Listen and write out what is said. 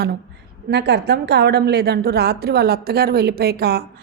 నాకు అర్థం కావడం లేదంటూ రాత్రి వాళ్ళ అత్తగారు వెళ్ళిపోయాక.